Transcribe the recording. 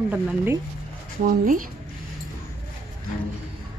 ఉంటుందండి ఓన్లీ.